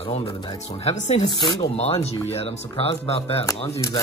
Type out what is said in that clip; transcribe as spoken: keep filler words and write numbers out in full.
On to the next one. Haven't seen a single Manju yet. I'm surprised about that. Manju's